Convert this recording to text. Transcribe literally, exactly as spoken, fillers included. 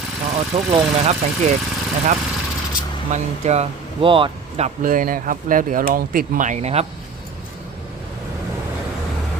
พอเอาโช้คลงนะครับ สังเกตนะครับ มันจะวอดดับเลยนะครับ แล้วเดี๋ยวลองติดใหม่นะครับ